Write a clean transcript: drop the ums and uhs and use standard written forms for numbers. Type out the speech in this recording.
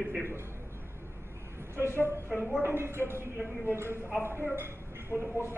Papers. So instead of converting these papers into electronic versions after for the post.